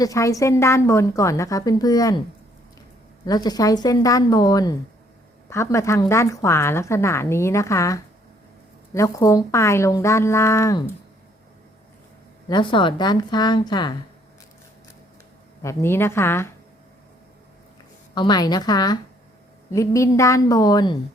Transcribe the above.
จะใช้เส้นด้านบนก่อนนะคะเพื่อนๆ เราจะใช้เส้นด้านบน พับมาทางด้านขวาลักษณะนี้นะคะ แล้วโค้งปลายลงด้านล่าง แล้วสอดด้านข้างค่ะ แบบนี้นะคะ เอาใหม่นะคะ ริบบิ้นด้านบน